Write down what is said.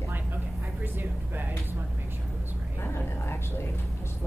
Okay, I presumed, but I just wanted to make sure I was right. I don't know, actually. I should